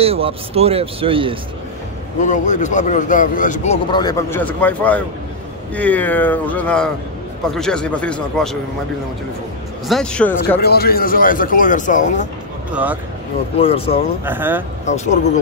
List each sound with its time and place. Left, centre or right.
0.0 s speech: centre
2.2 s speech: left
3.9 s speech: centre
9.8 s speech: centre
10.6 s speech: left
12.7 s speech: centre
13.6 s speech: centre
14.2 s speech: centre